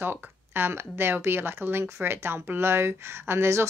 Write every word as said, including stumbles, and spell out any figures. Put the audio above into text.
Um, there'll be like a link for it down below. Um, there's also